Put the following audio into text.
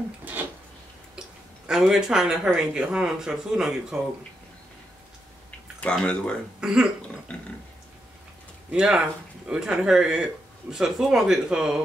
And we were trying to hurry and get home so the food don't get cold. 5 minutes away? Yeah, we're trying to hurry so the food won't get cold.